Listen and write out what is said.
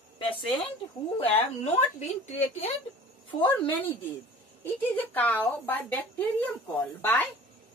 Patient who have not been treated for many days. It is a cow by bacterium called by.